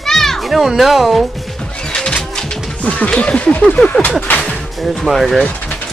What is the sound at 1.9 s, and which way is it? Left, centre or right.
Music, left.